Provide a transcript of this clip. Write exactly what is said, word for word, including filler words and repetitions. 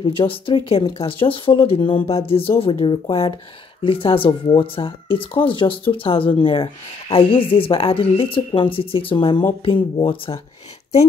With just three chemicals. Just follow the number, dissolve with the required liters of water. It costs just two thousand naira. I use this by adding little quantity to my mopping water. Thank